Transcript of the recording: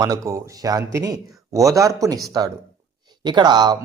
మనకు శాంతిని, ఓదార్పునిస్తాడు. ఇక్కడ.